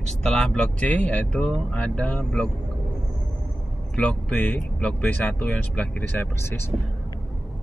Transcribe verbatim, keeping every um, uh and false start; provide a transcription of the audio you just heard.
Setelah blok C yaitu ada blok blok B, blok B satu yang sebelah kiri saya persis.